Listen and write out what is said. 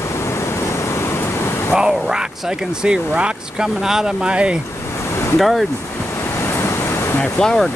Oh, rocks. I can see rocks coming out of my garden. My flower